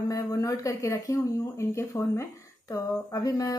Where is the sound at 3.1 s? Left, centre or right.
Left.